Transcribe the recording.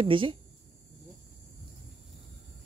Di sih?